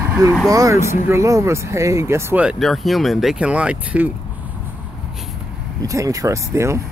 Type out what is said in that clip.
Your wives and your lovers. Hey, guess what? They're human. They can lie too. You can't trust them.